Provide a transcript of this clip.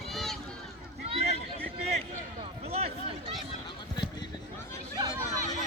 Терпение, терпение! Вылазь!